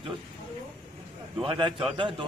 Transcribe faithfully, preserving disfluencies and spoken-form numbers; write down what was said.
जो दो हज़ार चौदह।